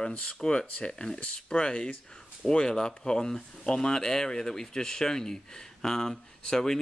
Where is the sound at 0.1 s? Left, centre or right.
Left.